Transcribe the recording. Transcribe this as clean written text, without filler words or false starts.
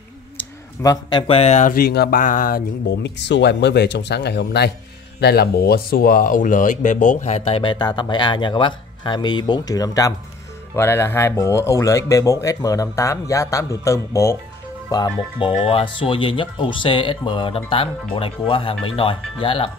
Vâng, em quay riêng ba những bộ mic Shure em mới về trong sáng ngày hôm nay. Đây là bộ Shure ULXB4 hai tay beta 87A nha các bác, 24 triệu 500. Và đây là hai bộ ULXB4 SM58 giá 8 triệu 4 một bộ. Và một bộ Shure duy nhất UC SM58, bộ này của hàng Mỹ nòi, giá là